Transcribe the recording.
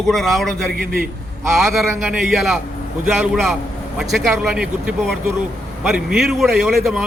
కూడా రావడం జరిగింది. ఆ ఆధారంగానే ఇవాళ ముదిరాజులు కూడా మత్స్యకారులు అని గుర్తింపబడుతున్నారు. మరి మీరు కూడా ఎవరైతే మా